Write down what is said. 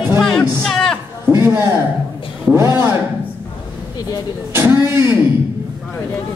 Place. We have 1, 3.